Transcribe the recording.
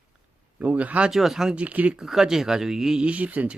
여기 하지와 상지 길이 끝까지 해가지고 이게 20cm.